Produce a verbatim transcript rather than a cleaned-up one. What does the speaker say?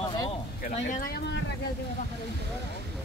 No, que la Mañana llaman a Raquel que me baja veinte horas.